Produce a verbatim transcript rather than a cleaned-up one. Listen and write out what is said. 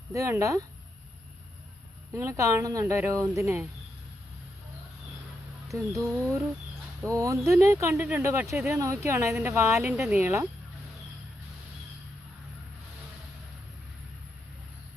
ഇത് കണ്ടോ, നിങ്ങൾ കാണുന്നുണ്ടോ ഒരു ഓന്തിനെ? ഇതെന്തോരു ഓന്തിനെ കണ്ടിട്ടുണ്ട്, പക്ഷെ ഇതിനെ നോക്കിയാണോ ഇതിന്റെ വാലിന്റെ നീളം.